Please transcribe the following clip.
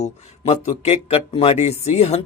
ಮತ್ತು cake cut ಮಾಡಿ ಸಿಹಿ.